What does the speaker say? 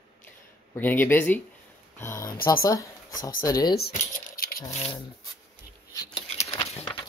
We're gonna get busy. Salsa it is.